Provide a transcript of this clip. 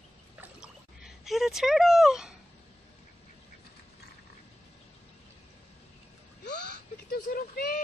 Look at the turtle! Look at those little fish.